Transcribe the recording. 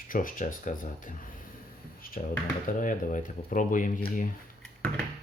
Що ще сказати? Ще одна батарея, давайте попробуємо її.